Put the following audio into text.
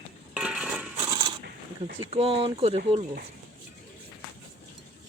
এখন চিকন করে ফেলবো।